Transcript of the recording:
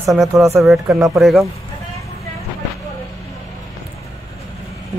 समय थोड़ा सा वेट करना पड़ेगा।